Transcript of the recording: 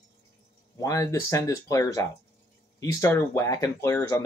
wanted to send his players out. He started whacking players on